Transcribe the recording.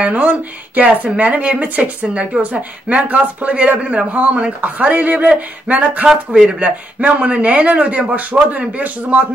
Rayonun gəlsin, mənim evimi çəksinlər, görsən, mən qaz pulu verə bilmirəm, hamının axar eləyiblər, mənə kart veriblər. Mən bunu nə ilə ödəyim? Bax, şua dönüm 500 manat.